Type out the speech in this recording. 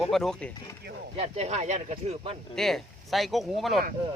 ปลาดุกติ ย่านใจหาย ย่านกระทืบมัน เต้ ใส่กกหูมาโลด เอ